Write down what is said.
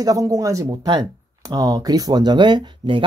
성공하지 못한 그리스 원정을 내가.